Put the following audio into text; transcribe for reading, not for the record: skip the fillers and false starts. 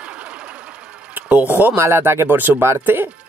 Ojo, mal ataque por su parte.